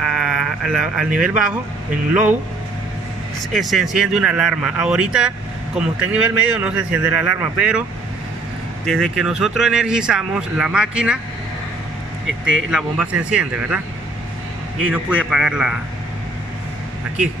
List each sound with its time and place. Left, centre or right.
0.0 s sheep: centre
3.5 s speech: centre
8.8 s speech: centre
12.7 s speech: centre
14.8 s speech: centre